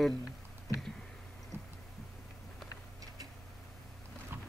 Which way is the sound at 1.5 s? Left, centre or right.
Right.